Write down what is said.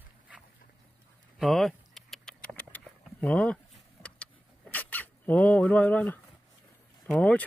어이. 어? 어, 이리 와, 이리 와, 이리 와. 옳지.